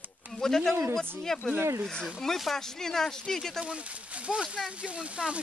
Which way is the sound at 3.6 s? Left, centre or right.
Right.